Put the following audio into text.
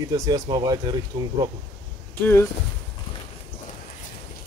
Geht es erstmal weiter Richtung Brocken. Tschüss.